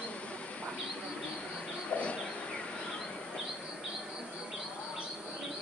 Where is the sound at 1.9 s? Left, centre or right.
Left.